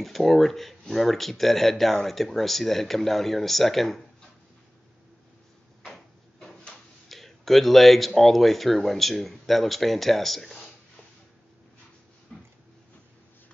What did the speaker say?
Forward. Remember to keep that head down. I think we're going to see that head come down here in a second. Good legs all the way through, Wenshu. That looks fantastic.